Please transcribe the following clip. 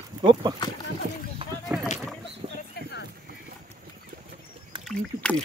Opa! Muito peixe.